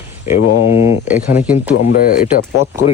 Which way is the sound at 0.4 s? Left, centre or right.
Left.